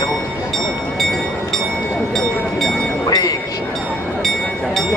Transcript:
Oui.